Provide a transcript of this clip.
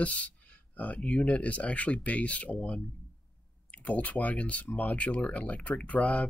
This unit is actually based on Volkswagen's modular electric drive.